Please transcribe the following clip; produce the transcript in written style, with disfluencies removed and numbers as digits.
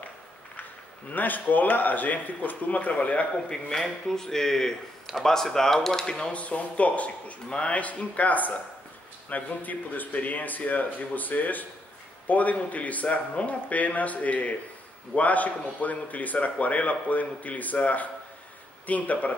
Na escola, a gente costuma trabalhar com pigmentos à base da água que não são tóxicos, mas em casa, em algum tipo de experiência de vocês, podem utilizar não apenas guache, como podem utilizar aquarela, podem utilizar tinta para